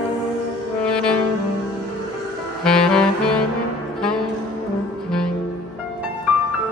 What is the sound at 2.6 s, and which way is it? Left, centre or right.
Saxophone, centre.